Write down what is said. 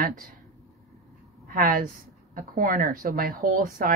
Has a corner, so my whole side.